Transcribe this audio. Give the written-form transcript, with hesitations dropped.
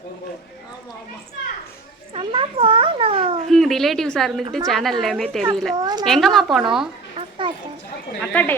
ரிலேட்டிவ்ஸாக இருந்துக்கிட்டு சேனல் நேமே தெரியல. எங்கம்மா போனோம்? அக்காட்ட.